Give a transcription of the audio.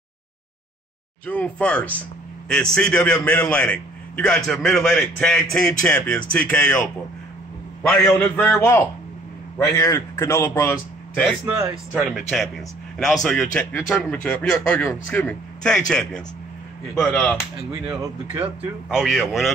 June 1st at CWF Mid-Atlantic. You got your Mid-Atlantic Tag Team Champions, TK Opa. Right here on this very wall. Right here, Canola Brothers Tag That's nice. Tournament Champions. And also your tournament champion, excuse me, tag champions. Yeah. But and winner of the cup too. Oh yeah, winner.